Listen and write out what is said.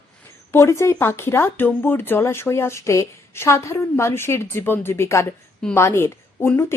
পরিযায়ী পাখিরা ডম্বুর জলাশয়ে আসলে সাধারণ মানুষের জীবন জীবিকার মানের উন্নতি।